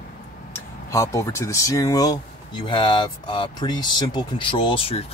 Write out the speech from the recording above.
Hop over to the steering wheel. You have pretty simple controls for your